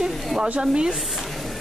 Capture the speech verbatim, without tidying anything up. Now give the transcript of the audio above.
Loja Miss.